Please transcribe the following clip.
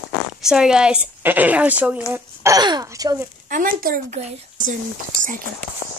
Sorry guys, I was choking it. Choking. I'm in third grade. In second.